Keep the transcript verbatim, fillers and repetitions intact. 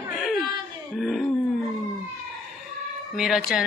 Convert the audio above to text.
मेरा चैनल।